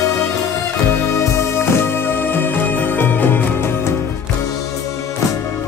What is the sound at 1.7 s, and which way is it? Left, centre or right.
Music, left.